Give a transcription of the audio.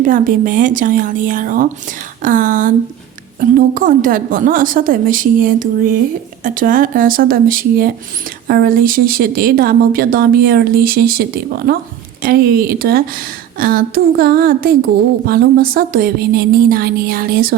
ပြပေးမယ်အကြောင်းအရာလေးကတော့no contact ပေါ့နော်အဆက်အသွယ်မရှိတဲ့သူတွေအတွက်အဆက်အသွယ်မရှိတဲ့ relationship တွေဒါမှမဟုတ်ပြတ်သွားပြီးတဲ့ relationship တွေပေါ့နော်အဲ့ဒီအတွက်သူကသင့်ကိုဘာလို့မဆက်သွယ်ဘဲနဲ့နေနိုင်နေရလဲဆို။